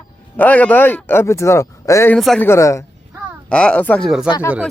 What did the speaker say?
এই গাদা, এই এই পিছে দাঁড়াও। এই এখানে চাকরি করে। হ্যাঁ, চাকরি করে, চাকরি করে।